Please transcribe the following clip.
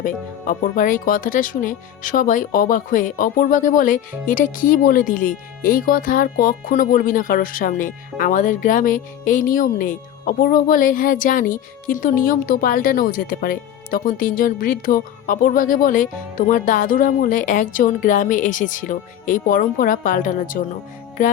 অপূর্বার এই কথাটা শুনে সবাই অবাক হয়ে অপূর্বাকে বলে, এটা কি বলে দিলি? এই কথা আর কখনো বলবি না কারোর সামনে, আমাদের গ্রামে এই নিয়ম নেই। অপূর্বা বলে, হ্যাঁ জানি, কিন্তু নিয়ম তো পাল্টানোও যেতে পারে। তখন তিনজন বৃদ্ধ অপূর্বাকে বলে, তোমার দাদুর আমলে একজন গ্রামে এসেছিল এই পরম্পরা পাল্টানোর জন্য।